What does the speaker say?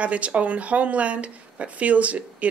Have its own homeland, but feels it